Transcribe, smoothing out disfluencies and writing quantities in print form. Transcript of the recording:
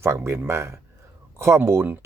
ฝั่งเมียนมา ข้อมูล